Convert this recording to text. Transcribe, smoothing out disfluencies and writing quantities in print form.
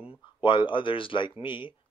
While others like me.